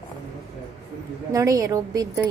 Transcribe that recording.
ನೋಡಿ, ರುಬ್ಬಿದ್ದು.